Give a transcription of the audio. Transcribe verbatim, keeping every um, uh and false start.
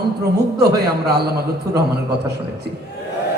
মন্ত্রমুগ্ধ হয়ে আমরা আল্লামা লুৎফুর রহমানের কথা শুনেছি।